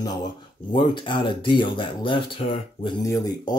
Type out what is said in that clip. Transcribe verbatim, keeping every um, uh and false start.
Noah worked out a deal that left her with nearly all.